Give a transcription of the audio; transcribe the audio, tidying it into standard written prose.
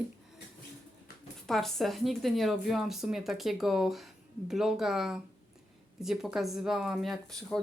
W paczce. Nigdy nie robiłam w sumie takiego bloga, gdzie pokazywałam, jak przychodzi.